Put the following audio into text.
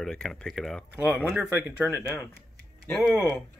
To kind of pick it up. Well, I wonder if I can turn it down. Yeah. Oh.